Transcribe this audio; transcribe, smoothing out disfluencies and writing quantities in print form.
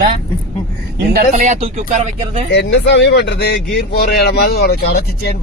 இந்த இடத்துலயா தூக்கி உட்கார வைக்கிறது? என்ன சாமி பண்றது? கீர் போற இடமாவது உனக்கு கிடைச்சிச்சேன்னு.